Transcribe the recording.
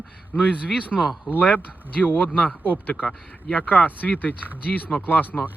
Ну і, звісно, LED-діодна оптика, яка світить дійсно класно.